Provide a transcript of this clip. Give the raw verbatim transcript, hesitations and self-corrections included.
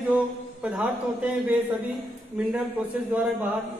जो पदार्थ होते हैं वे सभी मिनरल प्रोसेस द्वारा बाहर।